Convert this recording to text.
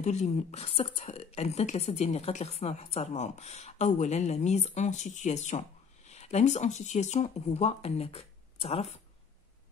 اللي خصك عندنا ثلاثة ديال النقاط اللي خصنا نحترمهم. اولا la mise en situation. La mise en situation هو انك تعرف.